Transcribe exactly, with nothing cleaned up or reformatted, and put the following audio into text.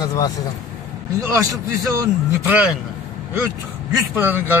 Bahsedin. Şimdi açlık değilse o неправильно. Yüz paradan.